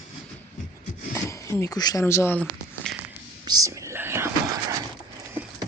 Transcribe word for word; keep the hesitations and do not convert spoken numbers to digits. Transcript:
Şimdi kuşlarımızı alalım. Bismillahirrahmanirrahim.